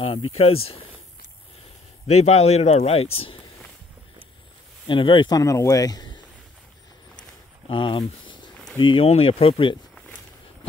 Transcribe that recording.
Because they violated our rights in a very fundamental way, the only appropriate